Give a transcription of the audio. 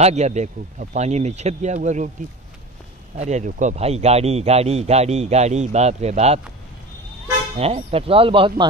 आ गया बेवकूफ़, अब पानी में छिप गया हुआ रोटी। अरे रुको भाई, गाड़ी गाड़ी गाड़ी गाड़ी, बाप रे बाप, हैं पेट्रोल बहुत महंगा।